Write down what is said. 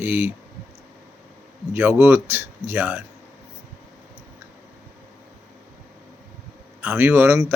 এই জগৎ যার, আমি বরং।